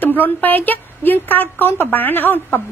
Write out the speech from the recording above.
ទម្រន់ពេកយើងកើតកូនប្របានណាអូន។